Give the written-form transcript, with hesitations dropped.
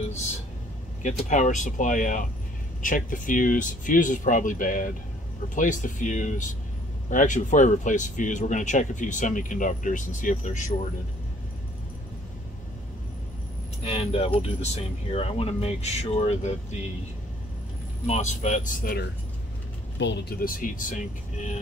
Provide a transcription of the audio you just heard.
Is get the power supply out, check the fuse. Fuse is probably bad. Replace the fuse. Or actually, before I replace the fuse, we're going to check a few semiconductors and see if they're shorted. And we'll do the same here. I want to make sure that the MOSFETs that are bolted to this heatsink